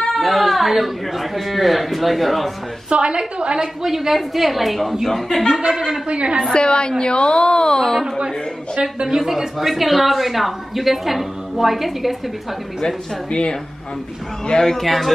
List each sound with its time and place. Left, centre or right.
0.1 s a woman's voice: centre
2.9 s a woman's voice: right
3.5 s a woman's voice: centre
5.6 s speech: right
6.0 s a woman's voice: right
6.5 s a woman's voice: left
8.8 s speech: centre
9.6 s a woman's voice: centre
13.3 s a woman's voice: left
14.4 s speech: left
14.8 s a woman's voice: centre